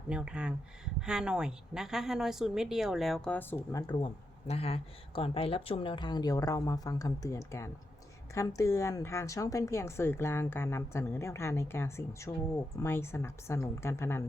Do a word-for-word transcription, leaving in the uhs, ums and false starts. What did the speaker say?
แนวทางฮานอยนะคะฮานอยสูตรเม็ดเดียวแล้วก็สูตรมัดรวมนะคะ ก่อนไปรับชมแนวทางเดี๋ยวเรามาฟังคำเตือนกัน คำเตือนทางช่องเป็นเพียงสื่อกลางการนำเสนอแนวทางในการเสี่ยงโชค ไม่สนับสนุนการพนัน